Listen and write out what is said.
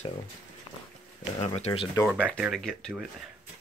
So, but there's a door back there to get to it.